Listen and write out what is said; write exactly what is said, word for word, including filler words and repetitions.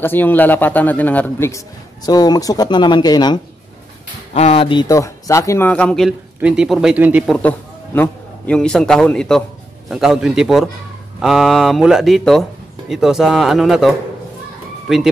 Kasi yung lalapatan natin ng hardflex. So magsukat na naman kayo ng uh, dito. Sa akin mga kamukil, twenty-four by twenty-four to, no? Yung isang kahon ito, isang kahon twenty-four. Uh, mula dito, ito sa ano na to, twenty-four.